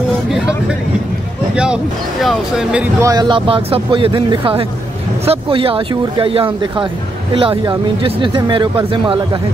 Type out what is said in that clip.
या हुसैन, मेरी दुआ है अल्लाह पाक सबको ये दिन दिखाए, सबको ये आशूर के अय्याम दिखाए, इलाही आमीन। जिस जिसने मेरे ऊपर ज़िम्मा लगा है।